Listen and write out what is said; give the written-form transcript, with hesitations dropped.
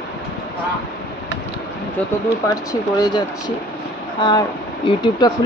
যতদূর পারছি করে যাচ্ছি। আর ইউটিউবটা খুলে।